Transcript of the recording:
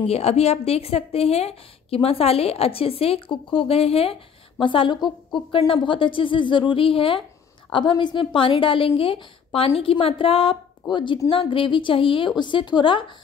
अभी आप देख सकते हैं कि मसाले अच्छे से कुक हो गए हैं। मसालों को कुक करना बहुत अच्छे से ज़रूरी है। अब हम इसमें पानी डालेंगे। पानी की मात्रा आपको जितना ग्रेवी चाहिए उससे थोड़ा